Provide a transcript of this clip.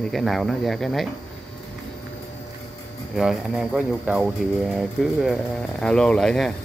Thì cái nào nó ra cái nấy. Rồi anh em có nhu cầu thì cứ alo lại ha.